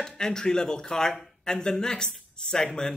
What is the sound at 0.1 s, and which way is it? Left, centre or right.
Speech, centre.